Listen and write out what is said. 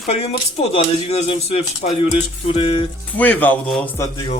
Paliłem od spodu, ale dziwne, żebym sobie przypalił ryż, który pływał do ostatniego.